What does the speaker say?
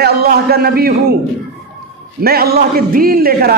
अल्लाह का नबी हूँ, मैं अल्लाह के दीन लेकर।